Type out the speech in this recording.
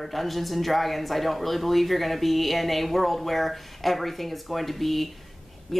Dungeons and Dragons. I don't really believe you're going to be in a world where everything is going to be, you